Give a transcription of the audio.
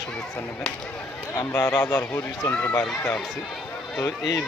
শুভেচ্ছা নেবেন। আমরা রাজার হরিশ্চন্দ্র বাড়িতে আসছি। তো এই